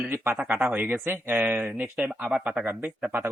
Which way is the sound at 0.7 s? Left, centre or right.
Right.